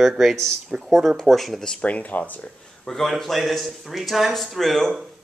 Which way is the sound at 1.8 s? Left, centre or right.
Left.